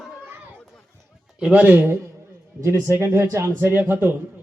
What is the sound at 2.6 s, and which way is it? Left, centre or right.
Speech, right.